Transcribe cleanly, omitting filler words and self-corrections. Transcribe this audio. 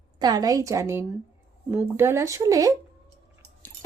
তারাই জানেন মুগ ডাল আসলে।